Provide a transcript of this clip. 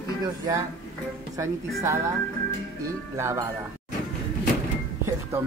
Ya sanitizada y lavada. El